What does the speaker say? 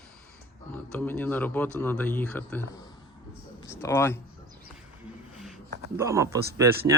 Ну, то мені на роботу треба їхати. Вставай. Дома поспиш, ні?